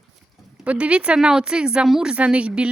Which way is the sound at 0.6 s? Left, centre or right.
Centre.